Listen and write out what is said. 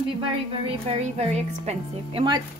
Be very, very, very, very expensive. It might.